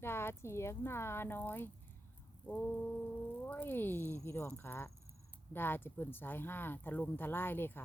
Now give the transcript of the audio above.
ดาเถียงนาน้อย โอ้ย พี่น้องคะ ดาจะเปิ้นสายห้าถล่มทลายเลยค่ะ